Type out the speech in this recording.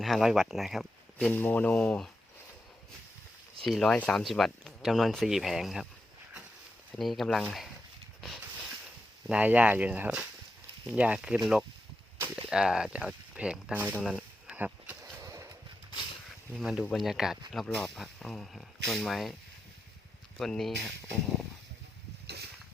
500 วัตต์นะครับ เป็นโมโน 430 วัตต์จำนวน 4 แผงครับ อันนี้กำลัง นายหญ้าอยู่นะครับ หญ้าขึ้นรก จะเอาแผงตั้งไว้ตรงนั้นนะครับ นี่มาดูบรรยากาศรอบๆครับโอ้โหต้นไม้ ต้นนี้ครับ โอ้โห